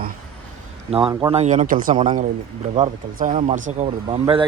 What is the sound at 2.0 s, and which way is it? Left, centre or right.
Speech, centre.